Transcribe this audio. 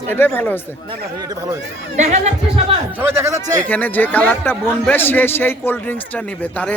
এটাই ভালো হচ্ছে। না না ভাই, এটা ভালো হয়েছে। দেখা যাচ্ছে সবার? সবাই দেখা যাচ্ছে। এখানে যে কালারটা বনবে সে সেই কোল্ড ড্রিঙ্কসটা নিবে, তারে।